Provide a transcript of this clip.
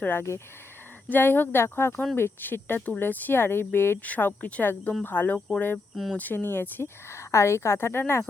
আগে। যাই হোক, দেখো এখন বেডশিটটা তুলেছি আর এই বেড সব কিছু একদম ভালো করে মুছে নিয়েছি। আর এই কাঁথাটা না এখন।